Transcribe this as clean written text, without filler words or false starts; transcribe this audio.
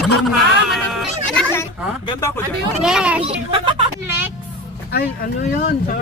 Ha? Ganda ko dyan. Yes. Lex. Ay, ano yun?